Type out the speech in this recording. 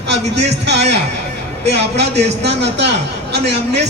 આ વિદેશથી આયા, એ આપણા દેશના નતા અને એમને.